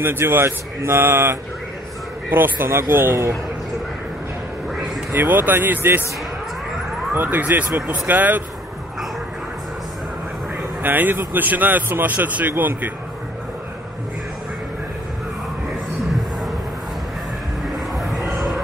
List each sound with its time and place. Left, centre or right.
0.0 s speech: right
5.1 s speech: right
7.2 s speech: right
10.8 s speech: right